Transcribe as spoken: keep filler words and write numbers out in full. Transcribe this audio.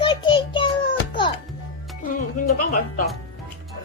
이거 진짜 먹어. 음, 근데 빵 맛있다.